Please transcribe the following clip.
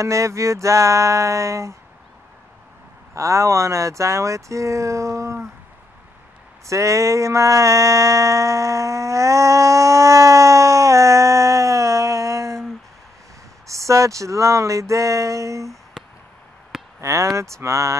And if you die, I wanna die with you. Take my hand. Such a lonely day, and it's mine.